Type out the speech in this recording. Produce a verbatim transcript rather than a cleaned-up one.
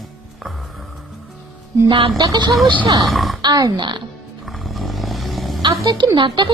নাক ডাকা সমস্যা আর না। আপনার কি নাক ডাকা?